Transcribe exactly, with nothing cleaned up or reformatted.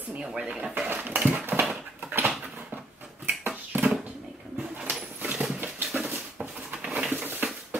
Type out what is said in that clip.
Me where they're gonna fit. Just trying to make a mess.